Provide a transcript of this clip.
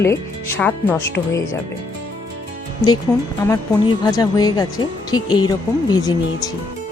স্বাদ নষ্ট হয়ে যাবে। দেখুন, আমার পনির ভাজা হয়ে গেছে, ঠিক এই রকম ভেজে নিয়েছি।